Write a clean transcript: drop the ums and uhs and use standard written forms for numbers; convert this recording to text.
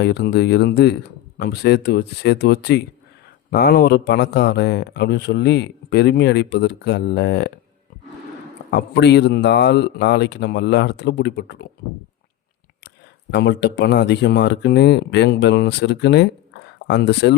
இருந்து இருந்து நம்ம சேர்த்து வச்சு சேர்த்து வச்சு நானும் ஒரு பணக்காரன் அப்படின்னு சொல்லி பெருமை அடிப்பதற்கு அல்ல. அப்படி இருந்தால் நாளைக்கு நம்ம எல்லா இடத்துல பிடிபட்டுடுவோம். நம்மள்கிட்ட பணம் அதிகமாக இருக்குன்னு, பேங்க் பேலன்ஸ் இருக்குன்னு அந்த.